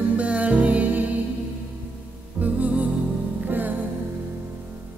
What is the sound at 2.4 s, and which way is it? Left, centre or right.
Music, right.